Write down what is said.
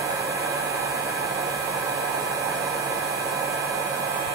(no speech)